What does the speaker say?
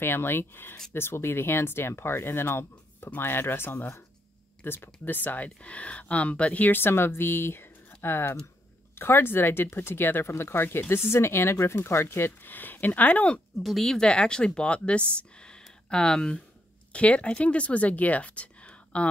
Family. This will be the handstand part, and then I'll put my address on this side. But here's some of the cards that I did put together from the card kit. This is an Anna Griffin card kit, and I don't believe that I actually bought this kit. I think this was a gift.